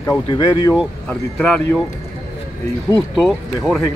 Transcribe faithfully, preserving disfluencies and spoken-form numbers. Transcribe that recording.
Cautiverio arbitrario e injusto de Jorge.